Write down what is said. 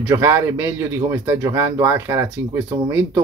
Giocare meglio di come sta giocando Alcaraz in questo momento.